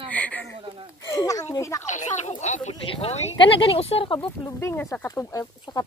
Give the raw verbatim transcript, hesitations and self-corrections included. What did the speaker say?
Ina ang pinakausar ko. Kana gani usar ka buk lubi nga sa katub eh, sa.